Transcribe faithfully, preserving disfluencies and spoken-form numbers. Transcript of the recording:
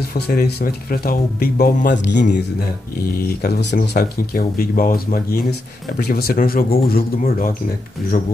Você, você vai ter que enfrentar o Big Ball McGuinness, né? E caso você não sabe quem que é o Big Balls McGuinness, é porque você não jogou o jogo do Murdock, né? Jogou.